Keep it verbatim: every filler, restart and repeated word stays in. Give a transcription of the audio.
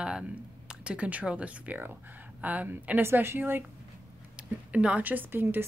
Um, to control this feral. Um, and especially like not just being